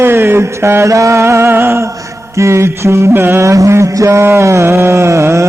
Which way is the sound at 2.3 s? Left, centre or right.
Right.